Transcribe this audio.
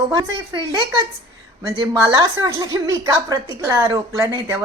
दोघांचंही field एकच. म्हणजे मला असं वाटलं की मी का प्रतीकला रोखलं नाही तेव्हा.